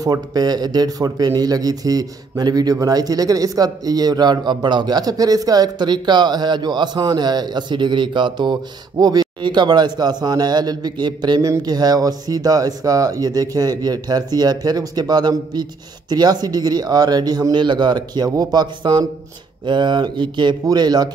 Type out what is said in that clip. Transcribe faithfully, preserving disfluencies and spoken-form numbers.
Foot पे डेढ़ foot पे नहीं लगी थी, मैंने वीडियो बनाई थी, लेकिन इसका ये राड अब बड़ा हो गया। अच्छा, फिर इसका एक तरीका है जो आसान है अस्सी डिग्री का, तो वो भी तरीका बड़ा इसका आसान है। L L B के प्रीमियम की है और सीधा इसका ये देखें ये ठहरती है। फिर उसके बाद हम पीछ तिरासी डिग्री ऑलरेडी हमने लगा रखी है, वो पाकिस्तान के पूरे इलाके।